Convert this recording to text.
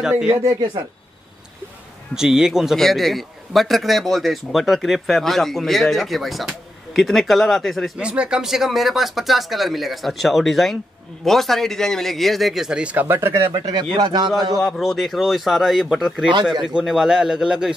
ये देखिए सर जी, ये कौन सा फैब्रिक है? बटर क्रेप बोलते हैं इसको। Butter crepe fabric आपको मिल जाएगा। देखिए भाई साहब, कितने कलर आते हैं सर इसमें? इसमें कम से कम मेरे पास 50 कलर मिलेगा सर। अच्छा, और डिजाइन? बहुत सारे डिजाइन मिलेगी। ये देखिए सर, इसका बटर क्रेप पूरा जो आप रो देख रहे हो, ये सारा ये butter crepe fabric होने वाला है। अलग अलग।